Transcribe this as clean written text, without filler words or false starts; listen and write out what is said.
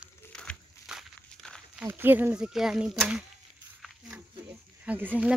Aquí es donde se queda Anita. Aquí se.